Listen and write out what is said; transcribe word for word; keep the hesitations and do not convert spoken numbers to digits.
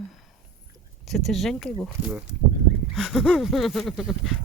Це ти з Женькою був? Да.